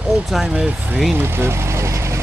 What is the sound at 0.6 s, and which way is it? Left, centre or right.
Speech, right.